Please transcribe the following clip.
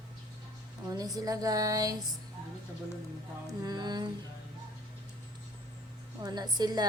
O ni sila, guys. Dili kabalo ng tao. O na sila.